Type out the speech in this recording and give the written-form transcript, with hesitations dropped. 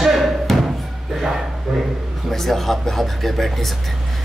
हम ऐसे हाथ पे हाथ धर के बैठ नहीं सकते।